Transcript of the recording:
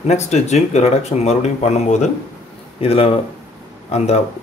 Next zinc reduction மறுபடியும் பண்ணும்போது இதில் அந்த